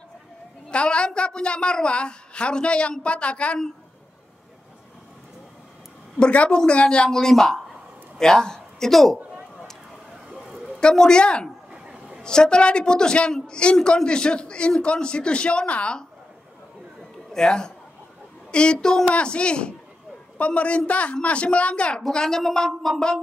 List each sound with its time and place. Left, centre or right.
0.7 s a woman's voice: centre
6.1 s a woman's voice: left
7.1 s a woman's voice: centre
10.3 s a sound: centre
10.8 s a woman's voice: centre
11.7 s a sound: centre
12.2 s a woman's voice: centre
17.3 s a man's voice: centre
22.0 s a woman's voice: centre